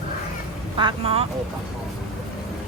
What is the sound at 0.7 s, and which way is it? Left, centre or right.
Speech, centre.